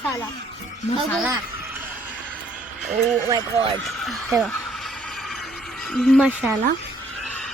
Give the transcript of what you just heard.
Masala. Oh my God, हे बघा. मसाला.